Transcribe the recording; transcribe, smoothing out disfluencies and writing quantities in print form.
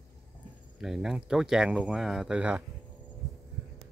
Này nắng chói chang luôn á Tư ha.